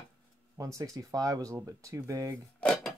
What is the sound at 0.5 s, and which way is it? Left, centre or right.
Speech, right.